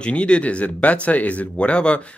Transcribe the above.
You need it? Is it better? Is it whatever?